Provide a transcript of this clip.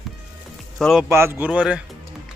चला बाप्पा, आज गुरुवार आहे.